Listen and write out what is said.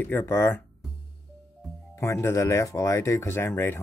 Keep your bar pointing to the left. Well, I do, because I'm right.